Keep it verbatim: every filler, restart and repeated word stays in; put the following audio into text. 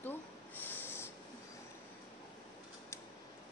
Tuh.